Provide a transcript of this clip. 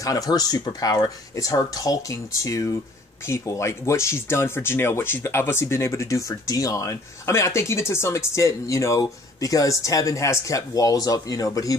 Kind of her superpower is her talking to people, like what she's done for Janelle, what she's obviously been able to do for Dion. I mean, I think even to some extent, you know, because Tevin has kept walls up, you know, but he